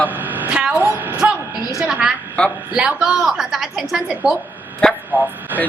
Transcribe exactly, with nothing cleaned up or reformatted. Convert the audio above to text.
แถวตรงอย่างนี้ใช่ไหมคะ ครับ แล้วก็หลังจาก attention เสร็จปุ๊บ Cap off.